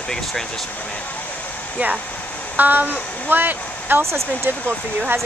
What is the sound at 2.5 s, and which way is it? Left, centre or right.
Speech, right.